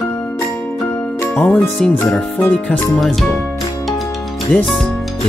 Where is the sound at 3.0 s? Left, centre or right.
Centre.